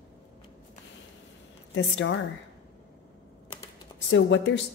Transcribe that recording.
The Star. So what they're